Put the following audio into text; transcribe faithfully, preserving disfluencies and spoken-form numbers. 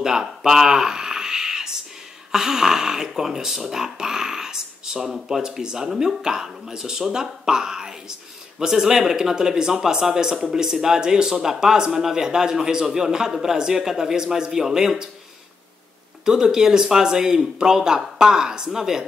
Da paz. Ai, como eu sou da paz. Só não pode pisar no meu calo, mas eu sou da paz. Vocês lembram que na televisão passava essa publicidade aí, eu sou da paz, mas na verdade não resolveu nada, o Brasil é cada vez mais violento. Tudo que eles fazem em prol da paz, na verdade,